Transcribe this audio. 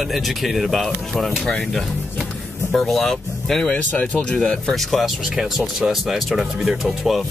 Uneducated about is what I'm trying to burble out. Anyways, I told you that first class was canceled, so that's nice. Don't have to be there till 12.